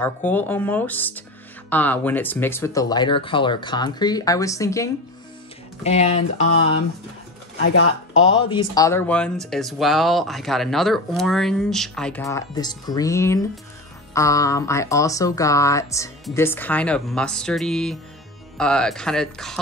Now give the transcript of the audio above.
Charcoal almost, when it's mixed with the lighter color concrete, I was thinking. And I got all these other ones as well. I got another orange. I got this green. I also got this kind of mustardy kind of